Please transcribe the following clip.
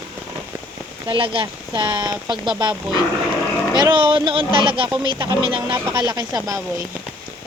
Talaga sa pagbababoy. Pero noon talaga kumita kami ng napakalaki sa baboy.